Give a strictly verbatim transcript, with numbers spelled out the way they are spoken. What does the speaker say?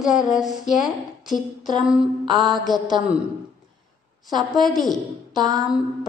पिञ्जरस्य चित्रम् आगतम्। सपदि तां।